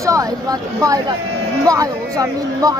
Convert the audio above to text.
Side, like by like miles, I mean miles.